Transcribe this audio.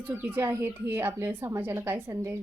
चुकीचे आहेत, हे आपल्या समाजाला काय संदेश.